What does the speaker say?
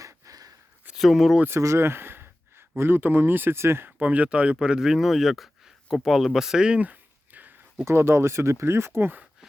В цьому році вже в лютому місяці, пам'ятаю, перед війною, як копали басейн, укладали сюди плівку.